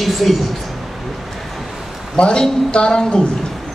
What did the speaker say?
Fridica. Marin Tarangul.